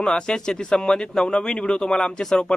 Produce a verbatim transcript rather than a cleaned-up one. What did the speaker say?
असेच शेती संबंधित नवनवीन व्हिडिओ तुम्हाला आमचे सर्व.